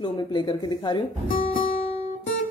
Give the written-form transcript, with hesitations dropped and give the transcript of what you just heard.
Slow में play करके दिखा रही हूँ।